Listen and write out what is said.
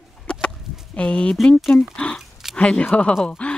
Abe Lincoln. Hello.